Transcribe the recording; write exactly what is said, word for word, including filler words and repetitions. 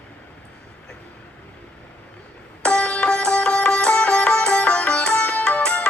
(no speech)